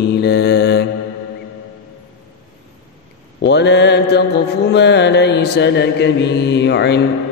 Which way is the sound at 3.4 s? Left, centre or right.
Left.